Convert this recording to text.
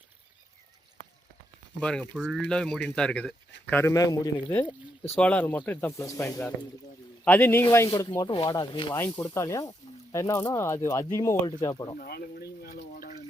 பாருங்கள், ஃபுல்லாகவே மூடின்னு தான் இருக்குது. கருமேக மூடின்னு இருக்குது. சோலார் மோட்டர் இதுதான் ப்ளஸ் பாயிண்ட். வேறு ஒன்று. அதே நீங்கள் வாங்கி கொடுத்த மோட்டர் ஓடாது. நீங்கள் வாங்கி கொடுத்தாலையும் என்ன ஆகும்னா அது அதிகமாக வோல்ட்டு தேவைப்படும். 4 மணிக்கு மேலே ஓடாது.